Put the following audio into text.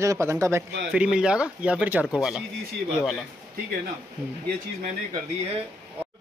तो पतंग का बैग फ्री मिल जाएगा या फिर चरखो वाला, सीधी सी ये वाला, ठीक है ना। ये चीज़ मैंने कर दी है।